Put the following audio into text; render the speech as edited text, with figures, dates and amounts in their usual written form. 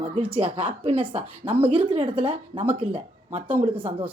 மகிழ்ச்சியாக, ஹாப்பினஸ்ஸாக நம்ம இருக்கிற இடத்துல நமக்கு இல்லை, மற்றவங்களுக்கு சந்தோஷம்.